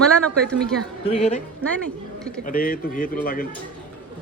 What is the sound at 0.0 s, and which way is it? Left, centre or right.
Speech, centre.